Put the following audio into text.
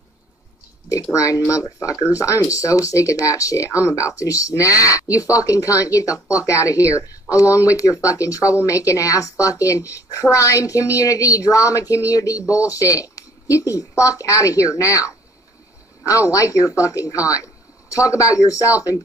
Dick riding motherfuckers. I'm so sick of that shit. I'm about to snap. You fucking cunt, get the fuck out of here. Along with your fucking troublemaking ass fucking crime community, drama community bullshit. Get the fuck out of here now. I don't like your fucking kind. Talk about yourself and